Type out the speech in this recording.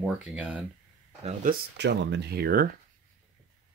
Working on. Now this gentleman here.